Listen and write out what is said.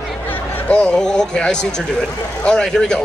Oh, okay, I see what you're doing. All right, here we go.